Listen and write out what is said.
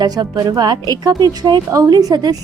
त्याच्या पर्वात एकापेक्षा एक अवली सदस्य.